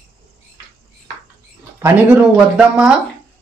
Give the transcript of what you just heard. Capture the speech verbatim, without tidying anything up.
పనికి నువ్వు వద్దమ్మా.